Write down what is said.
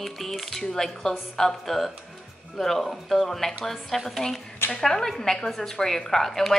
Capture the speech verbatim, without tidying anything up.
Need these to like close up the little the little necklace type of thing. They're kind of like necklaces for your Crocs. And when